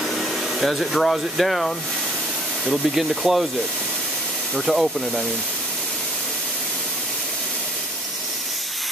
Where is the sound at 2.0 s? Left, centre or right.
Centre.